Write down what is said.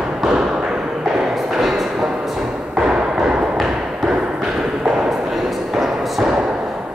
1, 2, 3, 4, 5. 1, 2, 3, 4, 5.